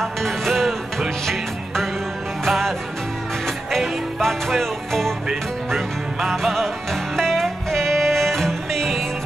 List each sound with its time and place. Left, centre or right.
0.0 s music: centre
4.2 s music: centre